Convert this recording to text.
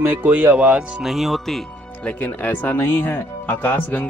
में कोई आवाज़ नहीं होती, लेकिन ऐसा नहीं है। आकाशगंगा।